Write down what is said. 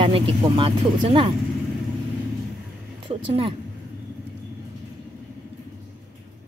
Na kikoma thu chu na. Thu chu na.